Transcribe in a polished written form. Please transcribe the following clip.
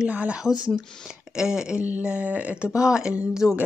على حسن طباع الزوجة.